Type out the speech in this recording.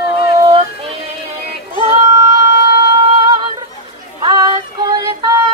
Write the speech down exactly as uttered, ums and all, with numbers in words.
Tutti cuor, ascoltate.